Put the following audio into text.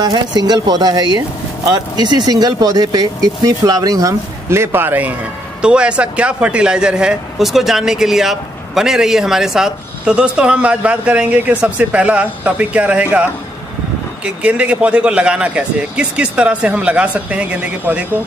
है, सिंगल पौधा है ये, और इसी सिंगल पौधे पे इतनी फ्लावरिंग हम ले पा रहे हैं। तो वो ऐसा क्या फर्टिलाइजर है उसको जानने के लिए आप बने रहिए हमारे साथ। तो दोस्तों, हम आज बात करेंगे कि सबसे पहला टॉपिक क्या रहेगा कि गेंदे के पौधे को लगाना कैसे है, किस किस तरह से हम लगा सकते हैं गेंदे के पौधे को।